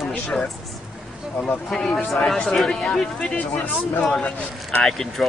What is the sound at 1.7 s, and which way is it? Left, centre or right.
Speech, centre.